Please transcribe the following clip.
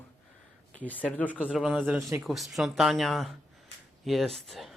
Jakieś serduszko zrobione z ręczników sprzątania. Jest.